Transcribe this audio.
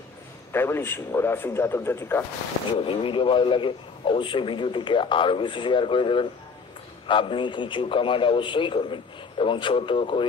তাই বলি সিংহ রাশির জাতক জাতিকা, যদি ভিডিও ভালো লাগে অবশ্যই ভিডিওটিকে আরো বেশি শেয়ার করে দেবেন। আপনি কিছু কমেন্ট অবশ্যই করবেন এবং ছোট করে।